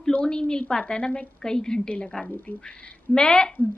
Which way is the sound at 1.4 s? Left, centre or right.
Centre.